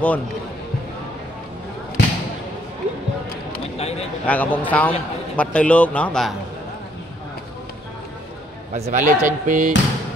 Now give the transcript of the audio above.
ប្អូន បាទ កំពង់សោមបាត់ទៅលោកណោះ។ បាទ សេវាលេខចេញពី